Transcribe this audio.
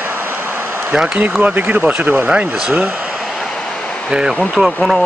焼肉ができる場所ではないんです。本当はこの